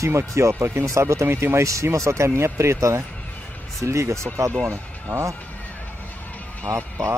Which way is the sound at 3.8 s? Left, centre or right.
Right.